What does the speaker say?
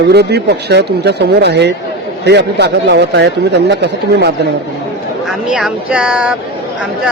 विरोधी पक्ष तुमच्या समोर आहे, हे आपली ताकद लावत आहे, तुम्ही त्यांना कसं तुम्ही मात देणार? आम्ही आमच्या आमच्या.